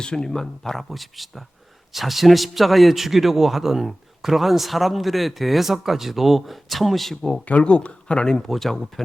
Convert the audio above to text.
예수님만 바라보십시다. 자신을 십자가에 죽이려고 하던 그러한 사람들에 대해서까지도 참으시고 결국 하나님 보좌 우편에